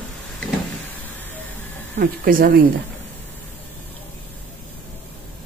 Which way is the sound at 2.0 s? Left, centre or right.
Right.